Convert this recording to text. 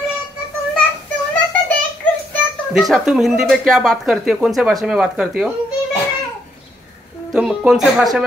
दिशा, तुम हिंदी में क्या बात करती हो? कौन से भाषा में बात करती हो? तुम कौन से भाषा में?